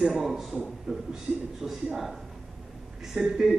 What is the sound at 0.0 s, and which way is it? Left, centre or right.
A man's voice, centre.